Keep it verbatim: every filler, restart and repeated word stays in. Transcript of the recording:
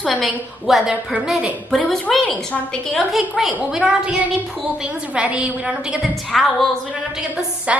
Swimming, weather permitting. But it was raining, so I'm thinking, okay, great. Well, we don't have to get any pool things ready. We don't have to get the towels. We don't have to get the sun.